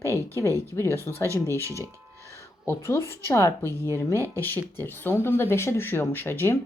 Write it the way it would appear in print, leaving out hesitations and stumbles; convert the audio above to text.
P2 V2 biliyorsunuz hacim değişecek. 30 çarpı 20 eşittir. Son durumda 5'e düşüyormuş hacim.